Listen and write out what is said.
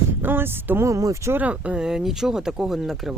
Ось тому ми вчора нічого такого не накривали.